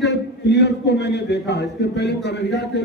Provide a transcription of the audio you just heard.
Players को मैंने देखा, इसके पहले कररिया के।